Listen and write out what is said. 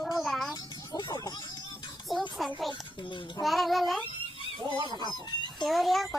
Zinc sulphate. வேற என்னென்ன? Urea, potash. Urea.